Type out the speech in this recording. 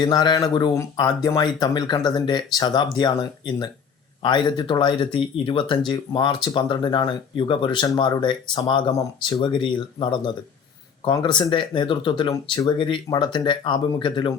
ശ്രീനാരായണ ഗുരുവും ആദ്യമായി തമ്മിൽ കണ്ടതിന്റെ ശതാബ്ദിയാണ് ഇന്ന്. 1925 മാർച്ച് 12-നാണ് യുഗപുരുഷന്മാരുടെ സമാഗമം ശിവഗിരിയിൽ നടന്നത്. കോൺഗ്രസിൻ്റെ നേതൃത്വത്തിലും ശിവഗിരി മഠത്തിന്റെ ആഭിമുഖ്യത്തിലും.